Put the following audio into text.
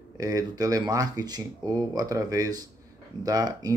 do telemarketing ou através da